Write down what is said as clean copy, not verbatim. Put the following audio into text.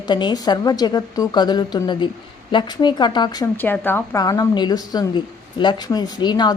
చేతనే సర్వ జగత్తు కదులుతున్నది. లక్ష్మీ కటాక్షం చేత ప్రాణం నిలుస్తుంది. లక్ష్మీ.